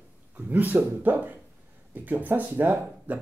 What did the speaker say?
que nous sommes le peuple, et qu'en face, il a la